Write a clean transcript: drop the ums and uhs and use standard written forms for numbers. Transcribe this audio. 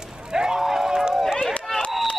There you go.